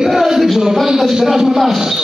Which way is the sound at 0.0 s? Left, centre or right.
Centre.